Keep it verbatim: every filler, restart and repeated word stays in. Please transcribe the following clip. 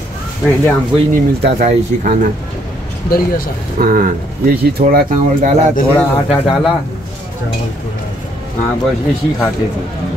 पहले हमको ही नहीं मिलता था ऐसी खाना, दरिया सा। हाँ, ऐसी थोड़ा चावल डाला, थोड़ा आटा डाला, चावल थोड़ा, हाँ बस ऐसी खाते थे।